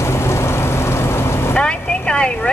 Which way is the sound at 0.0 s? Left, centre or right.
Left.